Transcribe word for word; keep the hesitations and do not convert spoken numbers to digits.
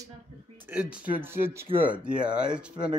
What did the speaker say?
It's, it's, it's good. Yeah, it's been a